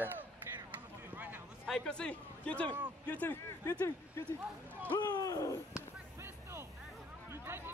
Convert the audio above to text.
Hey, come see. Give it to me. Give it to me. Give it to me. Give it to me.